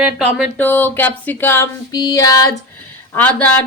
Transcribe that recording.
Tomato, capsicum, পেঁয়াজ, আদা।